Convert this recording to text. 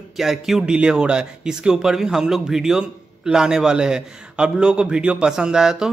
क्या क्यों डिले हो रहा है, इसके ऊपर भी हम लोग वीडियो लाने वाले हैं। आप लोगों को वीडियो पसंद आया तो।